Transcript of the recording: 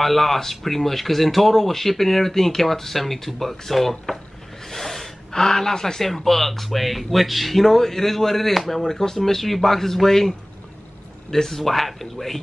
I lost pretty much, because in total with shipping and everything, it came out to 72 bucks. So I lost like 7 bucks, way, which, you know, it is what it is, man. When it comes to mystery boxes, way, this is what happens, way.